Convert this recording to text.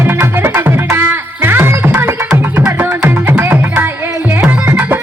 நகரு நகருடா, நாளைக்கு கொலிக்க மினிக்கு வரும் தங்க தேருடா. ஏ ஏ நகரு நகரு.